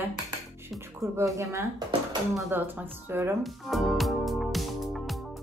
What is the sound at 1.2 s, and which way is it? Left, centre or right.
Speech, right.